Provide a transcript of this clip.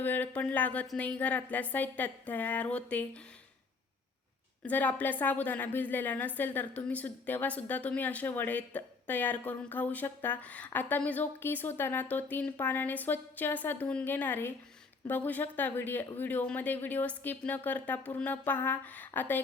वेळ पण लागत नाही, घरातल्या साहित्यात तयार होते. जर आपला साबुदाणा भिजलेला नसेल तर तुम्ही तेव्हासुद्धा तुम्ही असे वडे तयार करून खाऊ शकता. आता मी जो किस होता ना तो 3 पाण्याने स्वच्छ असा धुवून घेणार आहे. बघू शकता व्हिडिओमध्ये, व्हिडिओ स्किप न करता पूर्ण पहा. आता.